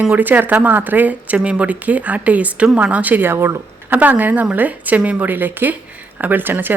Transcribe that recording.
കൂടി ചേർത്താൽ മാത്രമേ ചെമ്മീൻ പൊടിക്ക് ആ ടേസ്റ്റും മണവും ശരിയാവുള്ളൂ. അപ്പോൾ അങ്ങനെ നമ്മൾ ചെമ്മീൻ പൊടിയിലേക്ക് വെളിച്ചെണ്ണ.